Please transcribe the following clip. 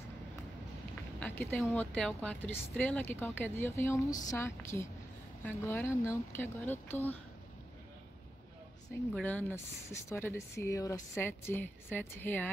Aqui tem um hotel 4 estrelas que qualquer dia eu venho almoçar aqui. Agora não, porque agora eu tô sem grana. Essa história desse euro a R$ 7.